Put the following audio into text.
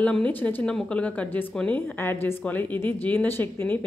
అల్లంని చిన్న చిన్న ముక్కలుగా కట్ చేసుకొని యాడ్ చేసుకోవాలి. ఇది జీర్ణశక్తిని